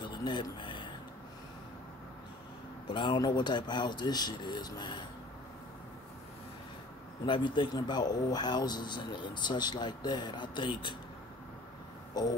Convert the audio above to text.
Feeling that, man. But I don't know what type of house this shit is, man. When I be thinking about old houses and such like that, I think old.